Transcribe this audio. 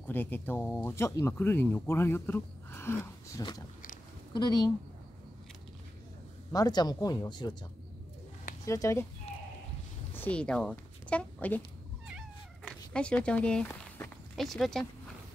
遅れて登場。今、くるりんに怒られよったろ。しろちゃん。くるりん。まるちゃんも来んよ、しろちゃん。しろちゃんおいで。しろちゃん、おいで。はい、しろちゃんおいで。はい、しろちゃん。